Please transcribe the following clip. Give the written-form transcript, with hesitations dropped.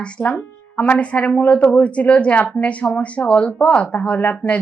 আসলাম। আমার স্যারে মূলত বলছিল যে আপনার সমস্যা অল্প, তাহলে আপনি